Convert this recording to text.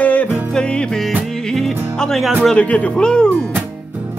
Baby, baby, I think I'd rather get the flu.